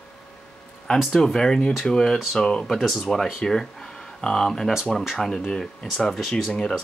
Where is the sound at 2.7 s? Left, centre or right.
Centre.